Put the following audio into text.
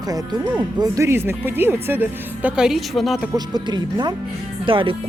Букету. Ну, до різних подій. Оце така річ, вона також потрібна. Далі.